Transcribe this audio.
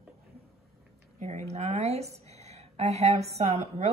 Very nice. I have some